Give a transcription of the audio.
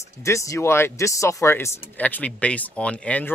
This UI, this software is actually based on Android.